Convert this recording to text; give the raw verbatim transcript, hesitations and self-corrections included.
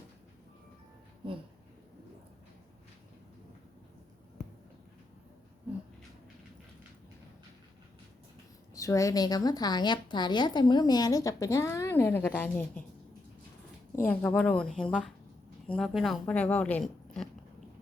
อืม สวยนี่ก็มาถ่าแงบถ่าเดียวแต่มือแม่เลยจักเป็นหยังเนี่ยก็ได้นี่นี่ อิหยังก็บ่รู้นี่เห็นบ่ เห็นบ่พี่น้องบ่ได้เว้าเล่นอะ